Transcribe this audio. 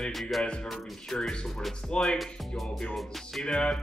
If you guys have ever been curious of what it's like, you'll be able to see that.